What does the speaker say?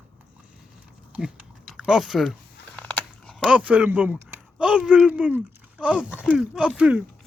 Aferin. Aferin Pamuk. Aferin Pamuk. Aferin. Aferin.